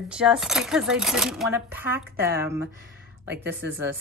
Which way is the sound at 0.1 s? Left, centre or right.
Centre.